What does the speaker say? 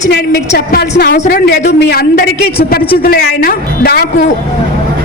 నేను మీకు చెప్పాల్సిన అవసరం లేదు, మీ అందరికీ సుపరిచితులే ఆయన. నాకు.